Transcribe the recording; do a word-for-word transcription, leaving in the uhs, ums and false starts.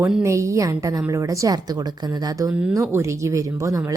നെയ്യാണ് കേട്ടോ നമ്മളിവിടെ ചേർത്ത് കൊടുക്കുന്നത്. അതൊന്ന് ഉരുകി വരുമ്പോൾ നമ്മൾ